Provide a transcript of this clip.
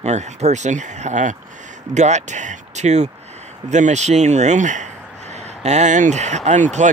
or person, got to the machine room and unplugged.